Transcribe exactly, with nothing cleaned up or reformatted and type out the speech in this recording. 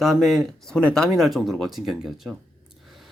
땀에 손에 땀이 날 정도로 멋진 경기였죠.